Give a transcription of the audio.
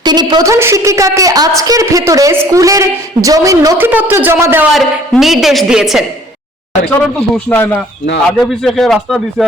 তিনি প্রধান শিক্ষিকাকে আজকের ভেতরে স্কুলের জমির নথিপত্র জমা দেওয়ার নির্দেশ দিয়েছেন। বাচ্চার তো দোষ নাই না, আগে পিছে রাস্তা দিছে।